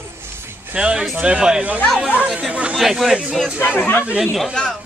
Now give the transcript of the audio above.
Taylor, you they're playing. Jake, there's nothing in here.